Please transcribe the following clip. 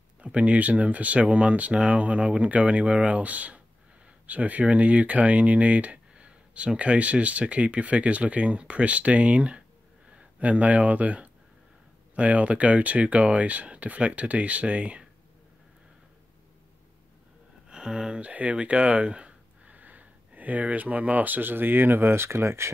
I've been using them for several months now and I wouldn't go anywhere else. So if you're in the UK and you need some cases to keep your figures looking pristine, then they are the go-to guys, Deflecta DC. And here we go. Here is my Masters of the Universe collection.